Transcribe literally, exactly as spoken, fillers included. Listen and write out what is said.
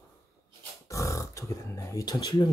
탁 저게 됐네. 이천칠 년.